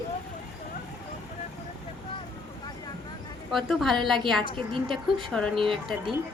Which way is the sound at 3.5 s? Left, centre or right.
Centre.